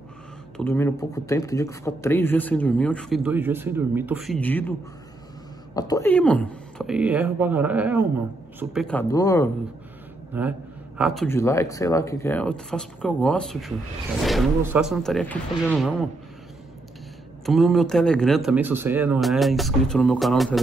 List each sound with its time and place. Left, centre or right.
0.6 s speech: centre
5.8 s speech: centre
11.0 s speech: centre
17.5 s speech: centre